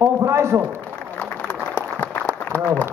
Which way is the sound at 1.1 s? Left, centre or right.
Left.